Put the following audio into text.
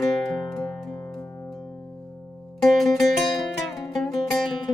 (no speech)